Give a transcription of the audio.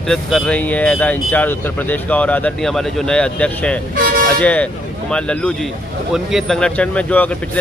नेतृत्व कर रही हैं as in charge Uttar Pradesh का, और आदरणीय हमारे जो नए अध्यक्ष हैं अजय कुमार लल्लू जी, तो उनके संरक्षण में जो अगर पिछले